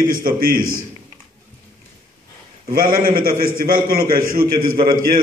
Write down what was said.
Πιστοποίηση. Βάλαμε με τα φεστιβάλ Κολοκασιού και τις βραδιές.